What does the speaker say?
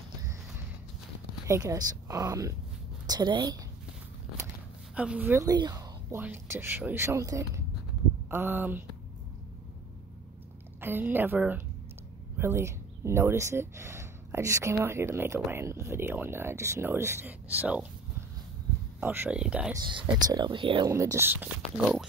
Hey guys, today I really wanted to show you something. I never really noticed it. I just came out here to make a random video and then I just noticed it. So I'll show you guys. It's right over here. Let me just go.